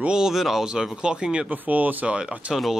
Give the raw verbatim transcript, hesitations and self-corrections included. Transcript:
All of it. I was overclocking it before, so I, I turned all